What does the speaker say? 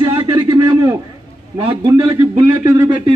ఆఖరికి మేము మా గుండెలకి బుల్లెట్ ఎదురుపెట్టి.